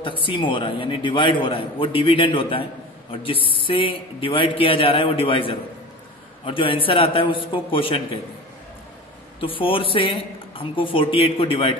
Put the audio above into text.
तकसीम हो रहा है यानी डिवाइड हो रहा है वो डिविडेंड होता है, और जिससे डिवाइड किया जा रहा है वो डिवाइजर होता है, और जो आंसर आता है उसको क्वोशेंट कहते हैं। तो 4 से हमको 48 को डिवाइड।